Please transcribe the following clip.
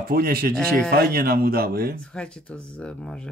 Kapunie się dzisiaj fajnie nam udały. Słuchajcie, tu może.